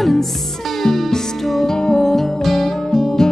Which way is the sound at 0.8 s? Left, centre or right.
Left.